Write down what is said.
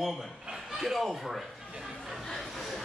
Woman. Get over it.